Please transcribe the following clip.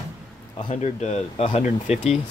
100 to 150.